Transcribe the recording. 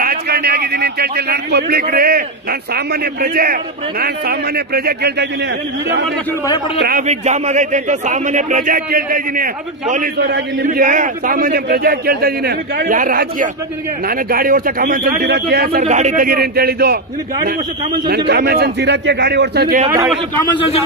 ರಾಜಕಾರಣಿ ಆಗಿದ್ದೀನಿ ಅಂತ ಹೇಳ್ತಿಲ್ಲ. ನಾನು ಪಬ್ಲಿಕ್ ರೀ, ನಾನು ಸಾಮಾನ್ಯ ಪ್ರಜೆ, ನಾನು ಸಾಮಾನ್ಯ ಪ್ರಜೆ ಕೇಳ್ತಾ ಇದ್ದೀನಿ. ಟ್ರಾಫಿಕ್ ಜಾಮ್ ಆಗೈತೆ ಅಂತ ಸಾಮಾನ್ಯ ಪ್ರಜೆ ಕೇಳ್ತಾ ಇದ್ದೀನಿ. ಪೊಲೀಸವರಾಗಿ ನಿಮ್ಗೆ ಸಾಮಾನ್ಯ ಪ್ರಜೆ ಕೇಳ್ತಾ ಇದ್ದೀನಿ. ಯಾರು ರಾಜಕೀಯ? ನಾನು ಗಾಡಿ ಓಡ್ಸೋ ಕಾಮನ್ ಸೆನ್ಸ್ ಇರಕ್ಕೆ ಸರ್ ಗಾಡಿ ತೆಗೀರಿ ಅಂತ ಹೇಳಿದ್ದು. ನನ್ ಕಾಮನ್ ಸೆನ್ಸ್ ಇರಕ್ಕೆ ಗಾಡಿ ಓಡ್ಸಕ್ಕೆ.